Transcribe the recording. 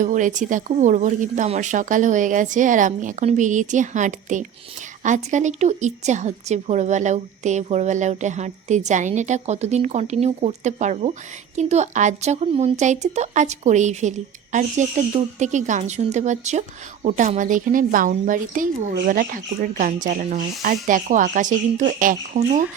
পড়েছি। দেখো ভোর ভোর কিন্তু আমার সকাল হয়ে গেছে আর আমি এখন বেরিয়েছি হাঁটতে। আজকাল একটু ইচ্ছা হচ্ছে ভোরবেলা উঠতে, ভোরবেলা উঠে হাঁটতে। জানি না এটা কতদিন কন্টিনিউ করতে পারবো, কিন্তু আজ যখন মন চাইছে তো আজ করেই ফেলি। আর যে একটা দূর থেকে গান শুনতে পাচ্ছ, ওটা আমাদের এখানে বাউনবাড়িতেই ভোরবেলা ঠাকুরের গান চালানো হয়। আর দেখো আকাশে কিন্তু এখনও।